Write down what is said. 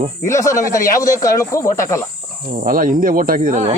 ಇಲ್ಲ ಸರ್, ನಾವು ಈ ಥರ ಯಾವುದೇ ಕಾರಣಕ್ಕೂ ಓಟ್ ಹಾಕಲ್ಲ. ಅಲ್ಲ, ಹಿಂದೆ ಓಟ್ ಹಾಕಿದಿರಲ್ವಾ?